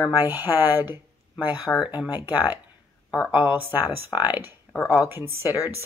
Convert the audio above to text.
My head, my heart, and my gut are all satisfied or all considered.